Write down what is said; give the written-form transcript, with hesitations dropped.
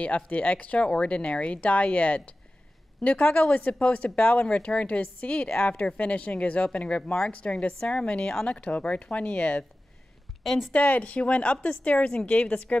Of the Extraordinary Diet. Nukaga was supposed to bow and return to his seat after finishing his opening remarks during the ceremony on October 20th. Instead, he went up the stairs and gave the script